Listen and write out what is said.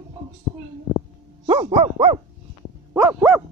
Gusto ko lang.